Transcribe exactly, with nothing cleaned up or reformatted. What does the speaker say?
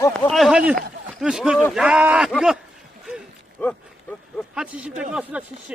아, 아니, 드시죠. 야, 이거. 한 칠십 될 것 같습니다, 칠십.